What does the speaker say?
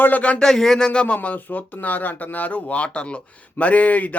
కంటే హీనంగా మమ్మల్ని చూస్తున్నారు అంటున్నారు ఓటర్లు. మరి ఇది.